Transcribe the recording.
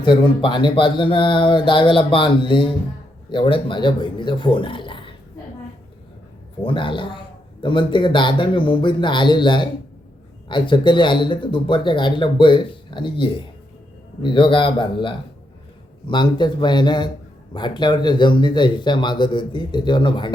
सर्व पाणी पाजलं ना, डाव्याला बांधली. एवढ्यात माझ्या बहिणीचा फोन आला. फोन आला तर म्हणते की दादा, मी मुंबईतनं आलेला आहे, आज सकाळी आलेलं, तर दुपारच्या गाडीला बस आणि ये. मी जो का भरला. मागच्याच महिन्यात भाटल्यावरच्या जमिनीचा हिस्सा मागत होती, त्याच्यावरनं भांडण.